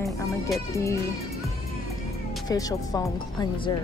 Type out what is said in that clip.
I'm gonna get the facial foam cleanser.